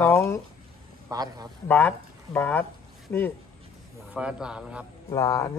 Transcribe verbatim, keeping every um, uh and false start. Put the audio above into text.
น้อง บาสครับ บาสบาสนี่ เฟิร์สหลานครับ หลาน